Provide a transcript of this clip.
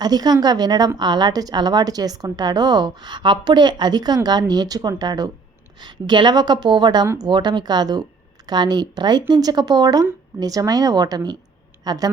అధికంగా వినడం అలవాటు చేసుకుంటాడో అప్పుడే అధికంగా నేర్చుకుంటాడు. గెలవకపోవడం ఓటమి కాదు, కానీ ప్రయత్నించకపోవడం నిజమైన ఓటమి. అర్థం.